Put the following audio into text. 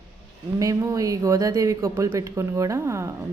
మేము ఈ గోదాదేవి కొప్పులు పెట్టుకొని కూడా.